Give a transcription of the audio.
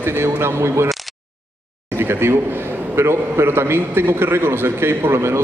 Tenido una muy buena significativo, pero también tengo que reconocer que hay por lo menos